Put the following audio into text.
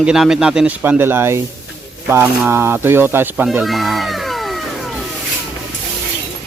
Ginamit natin spandrel ay pang Toyota spandrel mga idol.